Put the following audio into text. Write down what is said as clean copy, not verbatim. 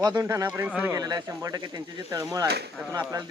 2.25 टनापर्यंत sir गेलेला आहे. 100% त्यांची जी तळमळ आहे त्यातून आपल्याला.